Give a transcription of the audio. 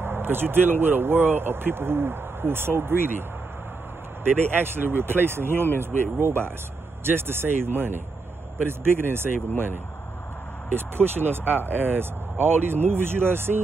Because you're dealing with a world of people who so greedy that they actually replacing humans with robots just to save money. But it's bigger than saving money. It's pushing us out as all these movies you done seen.